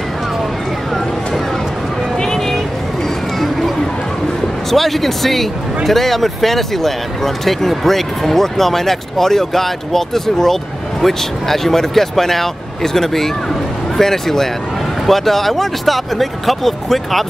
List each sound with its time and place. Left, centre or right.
2.1 s vehicle: centre
3.3 s a sound: centre
4.6 s speech: centre